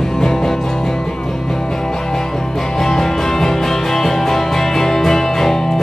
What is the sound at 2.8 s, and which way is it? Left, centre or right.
Music, centre.